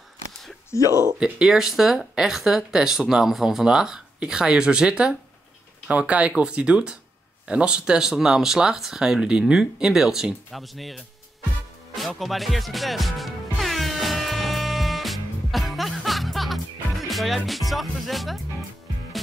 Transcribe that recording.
Ja. De eerste echte testopname van vandaag. Ik ga hier zo zitten. Gaan we kijken of die doet. En als de testopname slaagt, gaan jullie die nu in beeld zien. Dames en heren, welkom bij de eerste test. Kan jij hem iets zachter zetten?